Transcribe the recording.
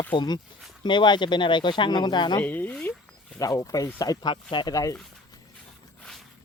ผมไม่ว่าจะเป็นอะไรก็ช่างนะคุณตาเนาะ เราไปใส่ผักใส่อะไร